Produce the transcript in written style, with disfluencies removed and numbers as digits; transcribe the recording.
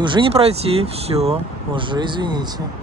Уже не пройти, все, уже извините.